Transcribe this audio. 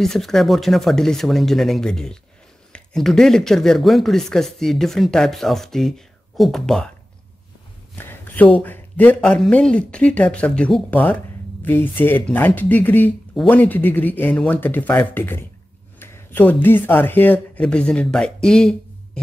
Please subscribe our channel for daily civil engineering videos. In today's lecture, we are going to discuss the different types of the hook bar. So there are mainly three types of the hook bar. We say at 90 degree, 180 degree and 135 degree. So these are here represented by A.